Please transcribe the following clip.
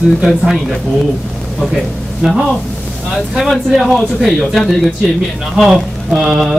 跟餐饮的服务，OK，然后开放资料后就可以有这样的一个界面，然后。